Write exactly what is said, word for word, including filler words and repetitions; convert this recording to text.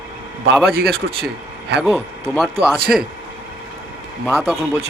বাবা জিজ্ঞেস করছে, হ্যাঁ গো, তোমার তো আছে? মা তখন বলছে।